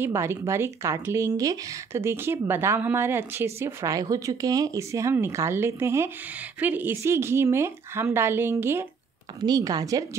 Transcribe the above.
बारीक बारीक काट लेंगे। तो देखिए बादाम हमारे अच्छे से फ्राई हो चुके हैं, इसे हम निकाल लेते हैं। फिर इसी घी में हम डालेंगे अपनी गाजर।